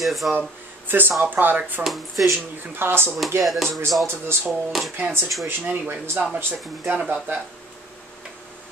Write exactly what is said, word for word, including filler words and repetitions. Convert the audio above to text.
Um, fissile product from fission you can possibly get as a result of this whole Japan situation anyway. There's not much that can be done about that.